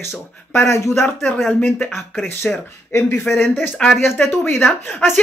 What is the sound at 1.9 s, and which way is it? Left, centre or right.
Speech, centre.